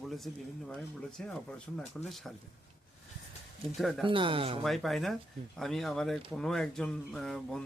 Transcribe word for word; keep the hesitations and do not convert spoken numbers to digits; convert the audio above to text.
বলেছে, বিভিন্নভাবে বলেছে অপারেশন না করলে সারবে না, কিন্তু না। সময় পাই না। আমি আমার কোনো একজন আহ, বন্ধু।